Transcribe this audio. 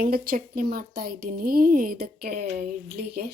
ಶೇಂಗದ ಚಟ್ನಿ ಮಾಡ್ತಾ ಇದ್ದೀನಿ ಇದಕ್ಕೆ, ಇಡ್ಲಿಗೆ.